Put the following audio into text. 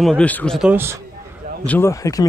25ти көрсөтөбүз. Жылы 2000.